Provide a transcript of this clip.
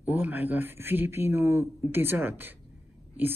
Oh my god, Filipino dessert is